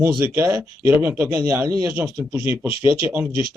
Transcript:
Muzykę i robią to genialnie, jeżdżą z tym później po świecie, on gdzieś